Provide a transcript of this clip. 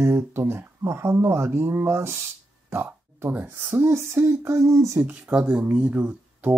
まあ、反応ありました。彗星か隕石かで見ると、